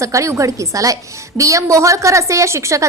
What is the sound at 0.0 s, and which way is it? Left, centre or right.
A woman's voice, right.